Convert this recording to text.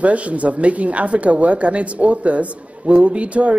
Versions of Making Africa Work and its authors will be touring.